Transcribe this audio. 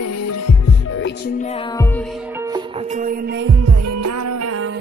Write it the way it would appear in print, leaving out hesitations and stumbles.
Reaching out, I call your name, but you're not around.